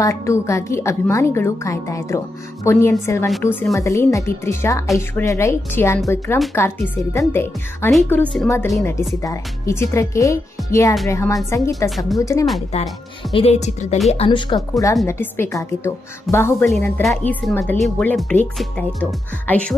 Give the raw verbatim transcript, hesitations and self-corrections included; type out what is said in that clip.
Part ಟೂಗಾಗಿ ಅಭಿಮಾನಿಗಳು ಕಾಯ್ತಾ ಇದ್ರು. ಪೊನ್ನಿಯಿನ್ ಸೆಲ್ವನ್ ಟೂ ಸಿನಿಮಾದಲ್ಲಿ ನಟಿ ತ್ರಿಷಾ, ಐಶ್ವರ್ಯ ರೈ, ಚಿಯಾನ್ ವಿಕ್ರಮ್, ಕಾರ್ತಿ ಸೇರಿದಂತೆ ಅನೇಕರು ಸಿನಿಮಾದಲ್ಲಿ ನಟಿಸಿದ್ದಾರೆ. ಈ ಚಿತ್ರಕ್ಕೆ ಎ ಆರ್ ರೆಹಮಾನ್ ಸಂಗೀತ ಸಂಯೋಜನೆ ಮಾಡಿದ್ದಾರೆ. ಇದೇ ಚಿತ್ರದಲ್ಲಿ ಅನುಷ್ಕಾ ಕೂಡ ನಟಿಸಬೇಕಾಗಿತ್ತು. ಬಾಹುಬಲಿ ನಂತರ ಈ ಸಿನಿಮಾದಲ್ಲಿ ಒಳ್ಳೆ ಬ್ರೇಕ್ ಸಿಗ್ತಾ ಇತ್ತು. ಐಶ್ವರ್ಯ.